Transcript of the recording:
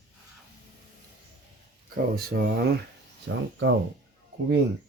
92 29 คู่วิ่ง